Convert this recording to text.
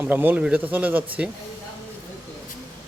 আমরা মূল ভিডিওতে চলে যাচ্ছি।